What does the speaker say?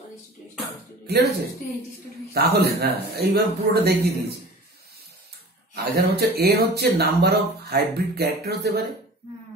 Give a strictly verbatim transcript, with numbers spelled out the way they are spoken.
Clear আছে? তাহলে হ্যাঁ, এইবার পুরোটা দেখিয়ে দিয়েছি। আর এখানে হচ্ছে এন হচ্ছে number of hybrid character হতে পারে।